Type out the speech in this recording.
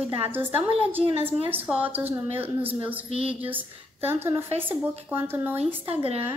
Cuidados, dá uma olhadinha nas minhas fotos, nos meus vídeos, tanto no Facebook quanto no Instagram.